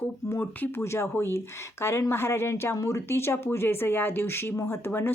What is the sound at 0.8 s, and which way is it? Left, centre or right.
Speech, left.